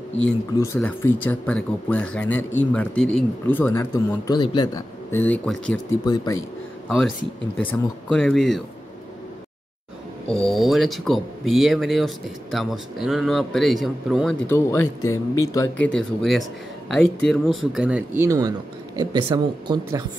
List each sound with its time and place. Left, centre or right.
0.2 s speech: centre
6.9 s speech: centre
10.2 s speech: centre
15.9 s speech: centre